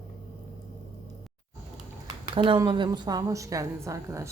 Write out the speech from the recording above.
Kanalıma ve mutfağıma hoş geldiniz arkadaşlar.